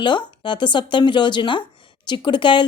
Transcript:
రథసప్తమి రోజున చిక్కుడుకాయలు.